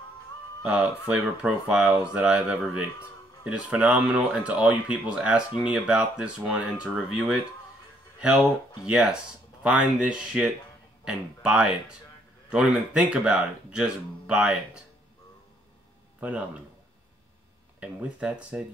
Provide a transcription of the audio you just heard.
flavor profiles that I have ever vaped. It is phenomenal, and to all you peoples asking me about this one and to review it, hell yes. Find this shit and buy it. Don't even think about it. Just buy it. Phenomenal. And with that said,